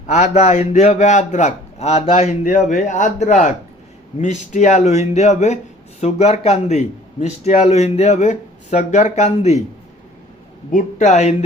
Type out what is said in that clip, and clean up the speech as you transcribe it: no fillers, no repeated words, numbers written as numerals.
আদা হিন্দি হবে আদ্রাক। আদা হিন্দি হবে আদ্রাক। মিষ্টি আলু হিন্দি হবে সুগার কান্দি। মিষ্টি আলু হিন্দি হবে সগ্গার কান্দি। ভুট্টা হিন্দি।